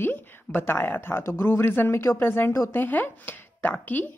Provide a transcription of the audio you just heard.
बताया था। तो ग्रूव रीजन में क्यों प्रेजेंट होते हैं? ताकि